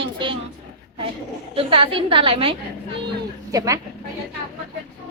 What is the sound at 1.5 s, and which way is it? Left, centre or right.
A woman's voice, right.